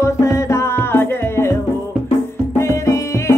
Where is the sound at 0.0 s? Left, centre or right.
Left.